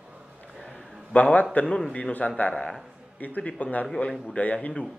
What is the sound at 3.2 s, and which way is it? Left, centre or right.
A man's voice, left.